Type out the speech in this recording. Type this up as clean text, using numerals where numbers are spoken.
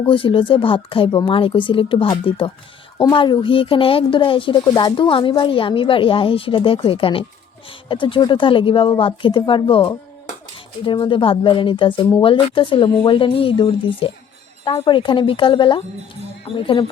কইছিল যে ভাত খাইবো, মারে কইছিল একটু ভাত দিত। ও মা রুহি এখানে এক দূরে এসে দেখো, দাদু আমি বাড়ি আমি বাড়ি আয় এসে দেখো এখানে এত ছোট তাহলে কি বাবু ভাত খেতে পারবো? এটার মধ্যে ভাত বেড়ে নিতেছে, মোবাইল দেখতেছিল, মোবাইলটা নিয়েই দৌড় দিছে। তারপর এখানে বিকালবেলা আমরা এখানে।